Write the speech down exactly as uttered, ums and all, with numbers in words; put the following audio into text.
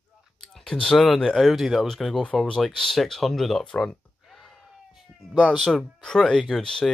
Considering the Audi that I was gonna go for was like six hundred up front. That's a pretty good save.